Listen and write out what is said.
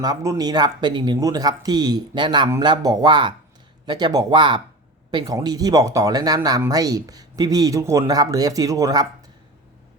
นะครับรุ่นนี้นะครับเป็นอีกหนึ่งรุ่นนะครับที่แนะนำและบอกว่า และจะบอกว่าเป็นของดีที่บอกต่อและแนะนำให้พี่ๆทุกคนนะครับ หรือ FC ทุกคนนะครับ